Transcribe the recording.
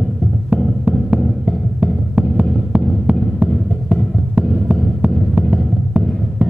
(no speech)